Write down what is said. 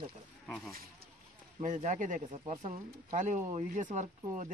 मैं जाके देखा सर, पर्सनल खाली वो यूजीएस वर्क।